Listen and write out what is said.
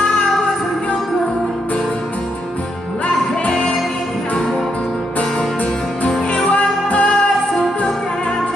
I was a young girl, well, I had me a cowboy. He was so look at.